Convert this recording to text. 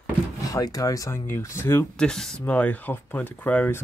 Hi guys on YouTube, this is my Hotpoint Aquarius